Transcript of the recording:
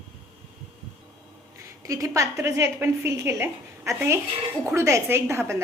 तर इथे पात्र जे आहेत पण फिल केलं आहे. आता हे उकडू द्यायचं एक 10-15.